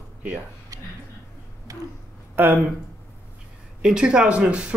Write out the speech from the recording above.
here. In 2003,